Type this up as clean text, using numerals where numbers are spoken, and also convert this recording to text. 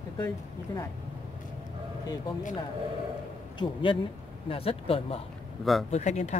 Cái cây như thế này thì có nghĩa là chủ nhân là rất cởi mở với khách đến thăm.